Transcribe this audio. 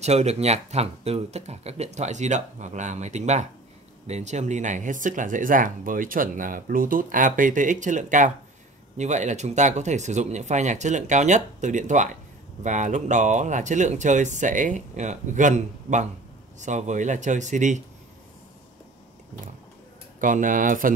Chơi được nhạc thẳng từ tất cả các điện thoại di động hoặc là máy tính bảng đến chiếc âm ly này hết sức là dễ dàng với chuẩn Bluetooth aptX chất lượng cao. Như vậy là chúng ta có thể sử dụng những file nhạc chất lượng cao nhất từ điện thoại và lúc đó là chất lượng chơi sẽ gần bằng so với là chơi CD. Còn phần